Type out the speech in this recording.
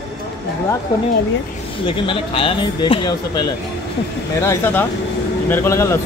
Block होने वाली है। लेकिन मैंने खाया नहीं, देख लिया उससे पहले। मेरा ऐसा था कि मेरे को लगा।